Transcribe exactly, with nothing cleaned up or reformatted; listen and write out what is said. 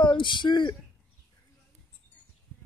Oh shit.